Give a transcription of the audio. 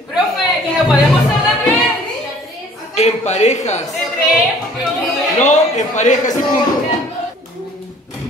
Profe, ¿y no podemos hacer de tres? En parejas. De tres, profe. No, en parejas y punto.